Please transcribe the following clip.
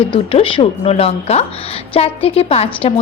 দুটো শুকনো লঙ্কা, 4 থেকে 5টা।